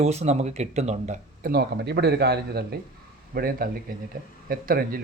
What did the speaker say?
Loose നമുക്ക് കിട്ടുന്നുണ്ട് എന്ന് നോക്കാൻ പറ്റും. ഇവിടെ ഒരു കാലിഞ്ച് തള്ളി, ഇവിടെയും തള്ളിക്കഴിഞ്ഞിട്ട് എത്ര ഇഞ്ച്.